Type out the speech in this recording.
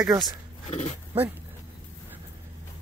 Girls. Come on.